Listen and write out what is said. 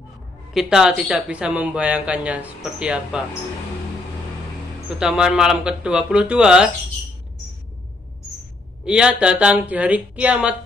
Kita tidak bisa membayangkannya seperti apa. Keutamaan malam ke-22, ia datang di hari kiamat.